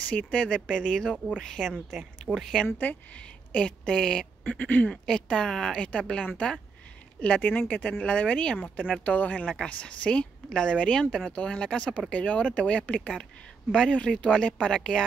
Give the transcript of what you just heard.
Necesite de pedido urgente, urgente, esta planta la tienen que tener, la deberíamos tener todos en la casa, ¿sí? La deberían tener todos en la casa porque yo ahora te voy a explicar varios rituales para que